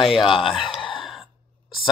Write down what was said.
My